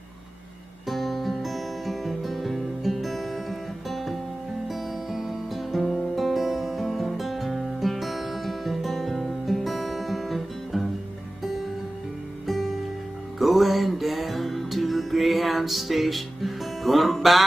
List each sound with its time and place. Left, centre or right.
0.8 s music: centre
12.4 s music: centre